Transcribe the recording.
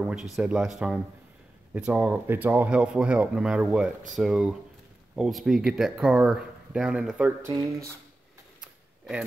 What you said last time. It's all helpful help no matter what. So old speed, get that car down in the 13s. And